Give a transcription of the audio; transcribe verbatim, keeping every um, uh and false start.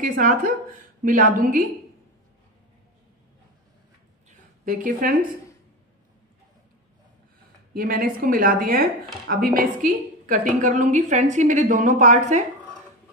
के साथ मिला दूंगी। देखिए फ्रेंड्स, ये मैंने इसको मिला दिया है। अभी मैं इसकी कटिंग कर लूंगी। फ्रेंड्स, ये मेरे दोनों पार्ट्स हैं।